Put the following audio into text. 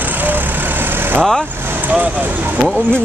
ها؟